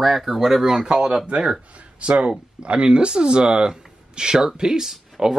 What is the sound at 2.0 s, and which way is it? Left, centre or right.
Speech, right.